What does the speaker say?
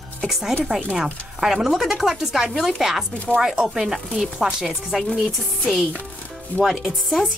Excited right now. All right, I'm gonna look at the collector's guide really fast before I open the plushes because I need to see what it says.